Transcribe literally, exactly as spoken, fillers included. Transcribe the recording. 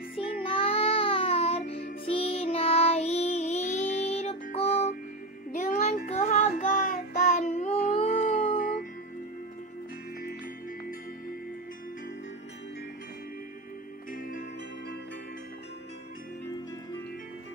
Sinar, sinar hidupku dengan kehangatanmu.